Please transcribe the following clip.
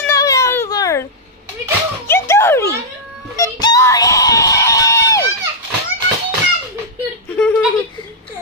Know how to learn. You're dirty. You're dirty.